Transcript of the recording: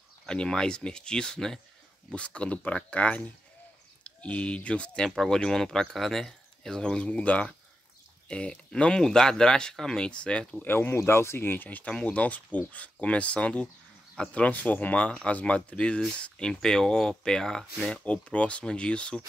Animais mestiços, né? Buscando para carne. E de uns tempos agora, de um ano para cá, né? Resolvemos mudar. Não mudar drasticamente, certo? É o mudar o seguinte, a gente tá mudando aos poucos, começando a transformar as matrizes em PO, PA, né? Ou próximo disso.